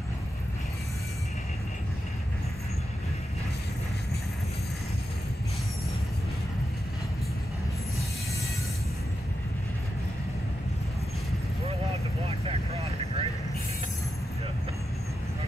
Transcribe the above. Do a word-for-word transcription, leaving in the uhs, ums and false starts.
We're allowed to block that crossing, right? Yeah.